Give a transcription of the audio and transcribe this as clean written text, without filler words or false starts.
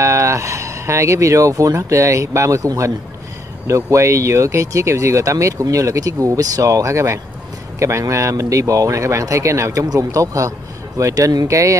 Hai cái video Full HD 30 khung hình được quay giữa cái chiếc LG G8X cũng như là cái chiếc Google Pixel ha các bạn. Các bạn mình đi bộ này, các bạn thấy cái nào chống rung tốt hơn. Về trên cái.